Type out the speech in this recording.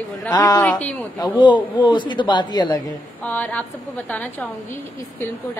बोल रहा, पूरी टीम होती है। वो उसकी तो बात ही अलग है। और आप सबको बताना चाहूंगी, इस फिल्म को।